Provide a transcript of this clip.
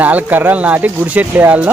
4 కర్రలు నాటి గుడిసెట్లు వేయాలను.